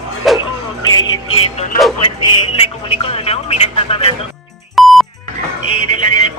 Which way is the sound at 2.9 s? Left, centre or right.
Centre.